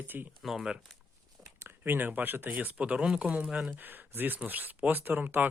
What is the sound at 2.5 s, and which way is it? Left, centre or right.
Speech, right.